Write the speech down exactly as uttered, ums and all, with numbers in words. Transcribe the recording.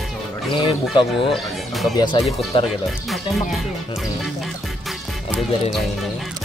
Ini buka, Bu, buka biasa aja putar gitu. Nggak tembak gitu ya? Mm-mm. Ambil dari yang ini.